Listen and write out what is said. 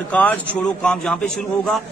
सरकार छोड़ो काम जहां पे शुरू होगा।